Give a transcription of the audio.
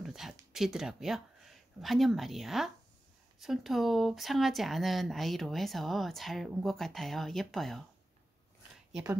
다 되더라고요. 환연 마리아. 손톱 상하지 않은 아이로 해서 잘 온 것 같아요. 예뻐요. 예쁩니다.